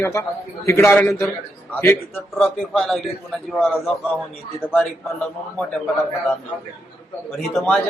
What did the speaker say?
आता इकडे आल्यानंतर आता तिथं ट्रॉफिक व्हायला लागली, पुन्हा जीवाला धोका होणे, तिथं बारीक पडला म्हणून मोठ्या पटांगणात आणलं होतं. पण इथं माझ्या.